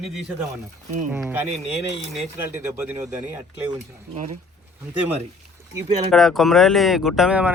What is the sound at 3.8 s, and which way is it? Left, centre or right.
Speech, centre.